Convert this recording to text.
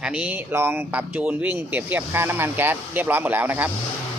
อันนี้ลองปรับจูนวิ่งเปรียบเทียบค่าน้ำมันแก๊สเรียบร้อยหมดแล้วนะครับ